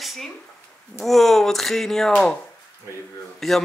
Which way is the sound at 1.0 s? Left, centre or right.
Centre.